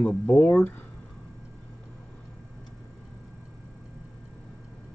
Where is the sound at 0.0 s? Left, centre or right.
Left.